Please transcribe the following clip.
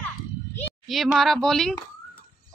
ये मारा बॉलिंग।